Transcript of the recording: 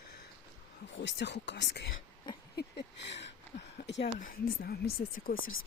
В гостях у казки. Я не знаю, мені здається, колись.